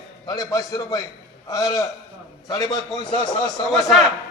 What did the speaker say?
550 रुपये. आर 5.5, 5.75, 6, 6.25.